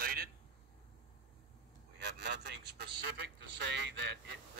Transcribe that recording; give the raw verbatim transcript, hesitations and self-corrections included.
We have nothing specific to say that it